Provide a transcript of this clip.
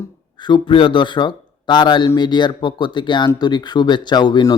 সুপ্রিয় দর্শক, তারাইল মিডিয়ার পক্ষ থেকে আন্তরিক শুভেচ্ছা অভিনন্দন।